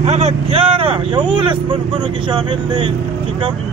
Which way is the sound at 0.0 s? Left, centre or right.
Right.